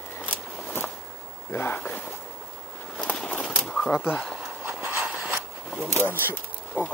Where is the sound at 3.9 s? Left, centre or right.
Left.